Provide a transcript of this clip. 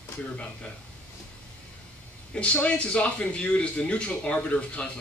Clear about that. And science is often viewed as the neutral arbiter of conflict.